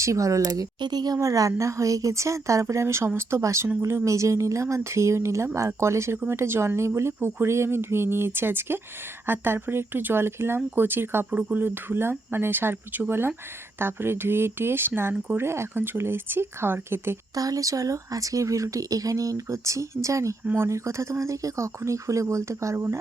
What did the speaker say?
ভালো লাগে। এদিকে আমার রান্না হয়ে গেছে, তারপরে আমি সমস্ত বাসনগুলো মেজে নিলাম আর ধুয়েও নিলাম। আর কলে সেরকম একটা জল নেই বলে পুকুরেই আমি ধুয়ে নিয়েছি আজকে। আর তারপরে একটু জল খেলাম, কচির কাপড়গুলো ধুলাম, মানে সার্ফে চুবালাম, তারপরে ধুয়ে টুয়ে স্নান করে এখন চলে এসেছি খাবার খেতে। তাহলে চলো আজকের ভিডিওটি এখানে এন্ড করছি। জানি মনের কথা তোমাদেরকে কখনোই খুলে বলতে পারবো না।